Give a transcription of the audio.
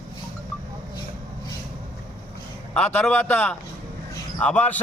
ఆ తర్వాత అబార్షన్.